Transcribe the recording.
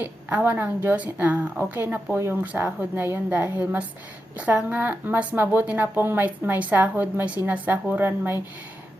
Awa ng Diyos, okay na po yung sahod na yun dahil mas, ika nga, mas mabuti na pong may sahod, may sinasahuran, may